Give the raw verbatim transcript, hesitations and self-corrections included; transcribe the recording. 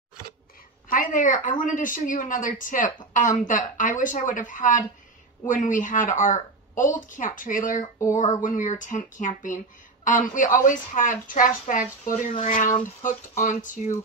Hi there, I wanted to show you another tip um, that I wish I would have had when we had our old camp trailer or when we were tent camping. Um, we always had trash bags floating around hooked onto